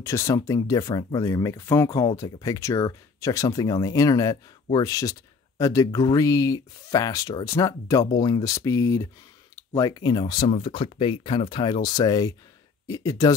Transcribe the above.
To something different, whether you make a phone call, take a picture, check something on the internet, where it's just a degree faster. It's not doubling the speed like, you know, some of the clickbait kind of titles say. It does.